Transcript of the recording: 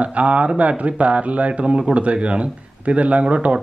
6 battery പാരലായിട്ട് നമ്മൾ കൊടുത്തേക്കാണ്. അപ്പോൾ ഇതെല്ലാം കൂടെ